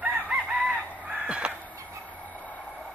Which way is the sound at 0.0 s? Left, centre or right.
Right.